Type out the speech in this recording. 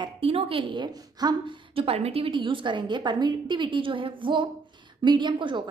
तीनों के लिए हम जो परमिटिविटी यूज करेंगे, परमिटिविटी जो है वो मीडियम को शो।